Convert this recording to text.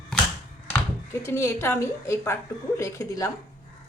কেটে নিয়ে এটা আমি এই পার্টটুকু রেখে দিলাম।